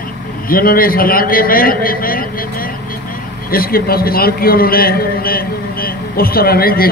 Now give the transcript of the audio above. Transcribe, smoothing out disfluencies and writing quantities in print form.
जिन्होंने इस इलाके में इसकी पसमानदगी उन्होंने उस तरह नहीं देखी।